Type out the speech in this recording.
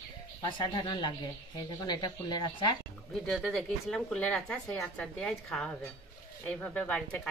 অসাধারণ লাগে। এই দেখুন, এটা কুলের আচার। ভিডিওতে দেখিয়েছিলাম কুলের আচার, সেই আচার দিয়ে আজ খাওয়া হবে। এইভাবে বাড়িতে।